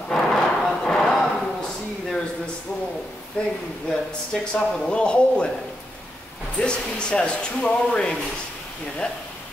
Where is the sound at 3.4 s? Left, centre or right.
Centre.